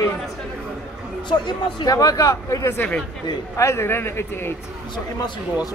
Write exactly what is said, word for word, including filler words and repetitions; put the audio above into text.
So iMasvingo Tabaka eighty-seven. Eh. Isaac Rene eighty-eight. So iMasvingo.